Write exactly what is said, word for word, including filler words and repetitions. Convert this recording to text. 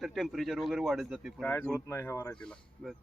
तर टेम्परेचर वगैरे वाढत जाते पुन्हा. कायच होत नाही ह्या व्हरायटीला. बर.